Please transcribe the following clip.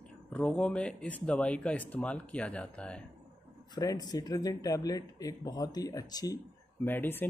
रोगों में इस दवाई का इस्तेमाल किया जाता है। Friends, cetirizine tablet एक बहुत ही अच्छी मेडिसिन।